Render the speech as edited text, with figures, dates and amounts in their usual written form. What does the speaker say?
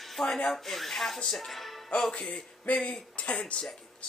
Find out in half a second. Okay, maybe 10 seconds.